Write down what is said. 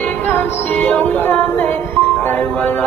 敢是勇敢的，台湾。